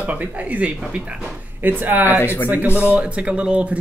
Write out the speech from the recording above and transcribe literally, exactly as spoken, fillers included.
Papita is a papita. It's uh, it's like a little, it's like a little.